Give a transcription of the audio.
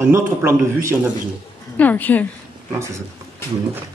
Un autre plan de vue si on a besoin. Ok. Là, ça.